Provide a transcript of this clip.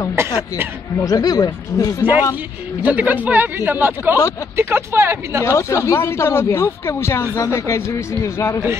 Takie. Może były. Nie znałam. Dzięki. I to tylko twoja wina, matko. Tylko twoja wina. To, co widzę, to mówię. Lodówkę musiałam zamykać, żeby się nie żarły.